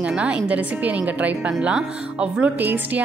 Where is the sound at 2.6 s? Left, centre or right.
Right.